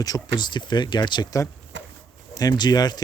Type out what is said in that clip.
Çok pozitif ve gerçekten hem ciğer.